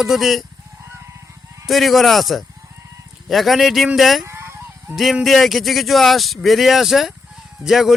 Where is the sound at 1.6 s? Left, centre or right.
Centre.